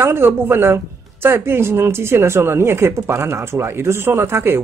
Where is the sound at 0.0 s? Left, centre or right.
Right.